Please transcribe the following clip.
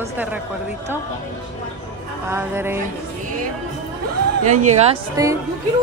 Este recuerdito. Padre. ¿Ya llegaste?